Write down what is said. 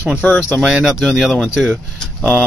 One first, I might end up doing the other one too.